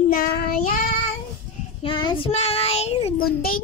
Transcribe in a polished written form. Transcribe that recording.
Na yan. Yan, smile. Good day.